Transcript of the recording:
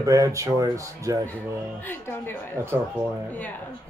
Bad choice, Jacksonville. Don't do it. That's our point. Yeah.